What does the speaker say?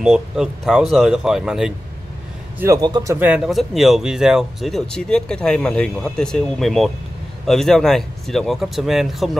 Được tháo rời ra khỏi màn hình. Di động cao cấp.vn đã có rất nhiều video giới thiệu chi tiết cách thay màn hình của HTC U11. Ở video này, di động cao cấp.vn không.